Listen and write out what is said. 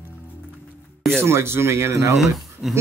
Some like zooming in and out. Like.